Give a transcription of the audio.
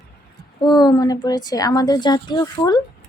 ও মনে পড়েছে, আমাদের জাতীয় ফুল।